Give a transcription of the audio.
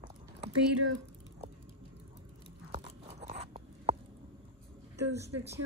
Beta. Does the